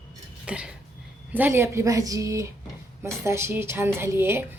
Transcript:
तर झाली आपली भाजी मस्त अशी छान झाली आहे.